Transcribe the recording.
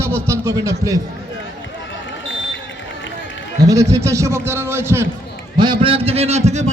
অবস্থান করবেন না প্লিজ। আমাদের স্বেচ্ছাসেবক যারা রয়েছেন ভাই, আপনারা এক জায়গায় না থেকে।